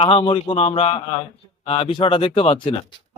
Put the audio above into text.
আহামরি কোনো আমরা বিষয়টা দেখতে পাচ্ছি না।